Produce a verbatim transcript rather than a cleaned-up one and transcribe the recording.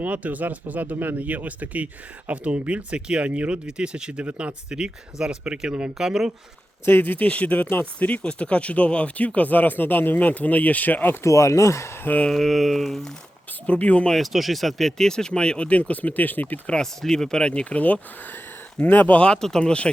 Зараз позаду мене є ось такий автомобіль, це Kia Niro, дві тисячі дев'ятнадцятий рік. Зараз перекину вам камеру. Це є дві тисячі дев'ятнадцятий рік, ось така чудова автівка. Зараз на даний момент вона є ще актуальна. Е, З пробігу має сто шістдесят п'ять тисяч, має один косметичний підкрас, ліве переднє крило. Небагато, там лише